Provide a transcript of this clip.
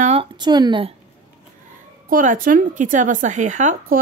كرة كتابة صحيحة.